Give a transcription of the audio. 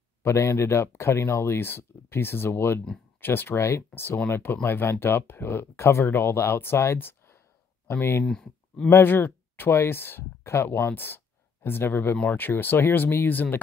But I ended up cutting all these pieces of wood just right. So when I put my vent up, it covered all the outsides. I mean, measure twice, cut once has never been more true. So here's me using the